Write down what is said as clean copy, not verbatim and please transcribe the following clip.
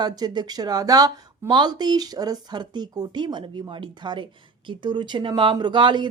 ರಾಜ್ಯಾಧ್ಯಕ್ಷರಾದ ಮಾಲ್ತೇಶ್ ಅರಸ್ ಹರ್ತಿಕೋಟೆ ಮನವಿ ಮಾಡಿದ್ದಾರೆ. ಕಿತ್ತೂರು ಚೆನ್ನಮ್ಮ ಮೃಗಾಲಯದ.